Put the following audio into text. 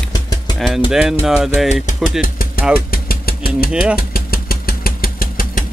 And then they put it out in here.